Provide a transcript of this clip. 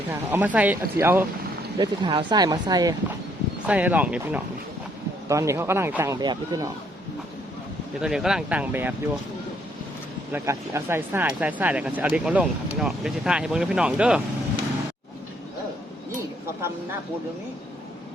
ค่ะเอามาใส่เอาสิเอาเดี๋ยวจะหาทรายมาใส่ ใส่ร่องนี่พี่น้อง ตอนนี้เขากำลังตั้งแบบอยู่พี่น้อง เดี๋ยวตอนนี้กำลังตั้งแบบอยู่ แล้วก็สิเอาใส่ทรายใส่ทรายแล้วก็สิเอาเด็กมาลงครับพี่น้องเดี๋ยวสิถ่ายให้เบิ่งเด้อพี่น้องเด้อ เออ นี่เขาทำหน้าปูนตรงนี้